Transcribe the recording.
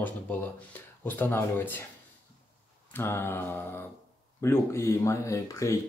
Можно было устанавливать люк и клеить.